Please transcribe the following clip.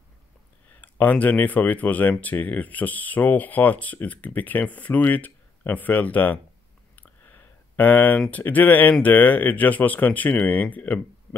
Underneath of it was empty. It was just so hot, it became fluid and fell down. And it didn't end there, it just was continuing.